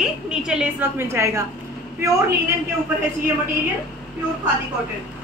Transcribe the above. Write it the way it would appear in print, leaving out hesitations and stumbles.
नीचे lace work मिल जाएगा। Pure linen के ऊपर है जी ये material, pure khadi cotton.